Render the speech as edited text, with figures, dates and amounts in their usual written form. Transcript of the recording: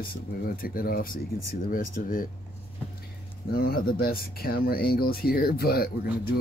So we're going to take that off so you can see the rest of it. I don't have the best camera angles here, but we're going to do